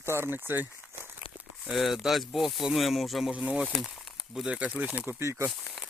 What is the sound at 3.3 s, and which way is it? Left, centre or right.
Speech, centre.